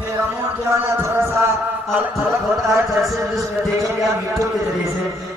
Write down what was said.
Pheromone जो है ना थोड़ा सा अलग थलग होता है, जैसे जुलूस में देखेंगे आप यूट्यूब के जरिए से।